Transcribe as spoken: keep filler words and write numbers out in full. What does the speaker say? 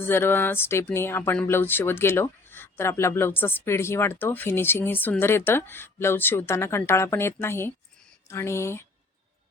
जर स्टेपनी आपण ब्लाऊज शिवत गेलो तर आपला ब्लाऊजचा स्पीडही वाढतो, फिनिशिंगही सुंदर येतं, ब्लाऊज शिवताना कंटाळा पण येत नाही. आणि.